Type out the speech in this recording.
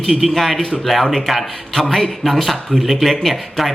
ธีที่ง่ายที่สุดแล้วในการทำให้หนังสัตว์ผืนเล็กๆเนี่ยกลาย